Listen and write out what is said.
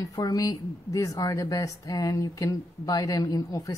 For me, these are the best, and you can buy them in Office.